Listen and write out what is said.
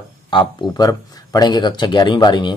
आप ऊपर पढ़ेंगे कक्षा 11वीं 12वीं में।